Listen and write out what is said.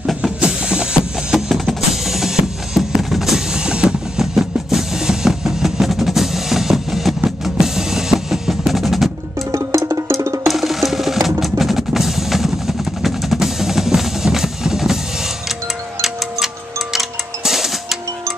(no speech)